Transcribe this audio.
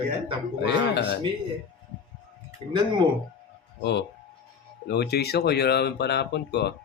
Tampo nga Ayan. mismi eh. Tignan mo. Oh. No choice ako, yun naman panapon ko.